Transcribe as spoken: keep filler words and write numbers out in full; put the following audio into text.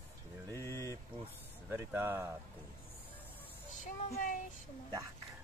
Philippus Veritatis. Šumomej, šumomej. Tak.